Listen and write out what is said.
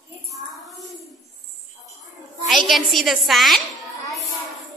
I can see the sun.